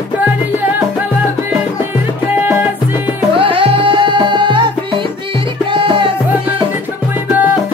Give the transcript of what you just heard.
قال يا خوافي ندير كاسي، وفي ندير كاسي. وما رضيت أمي ما.